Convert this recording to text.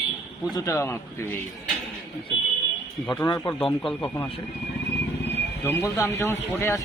প্রচুর টাকা আমার ক্ষতি হয়ে গেছে। আচ্ছা, ঘটনার পর দমকল কখন আসে? দমকল তো আমি যখন স্পটে আসি।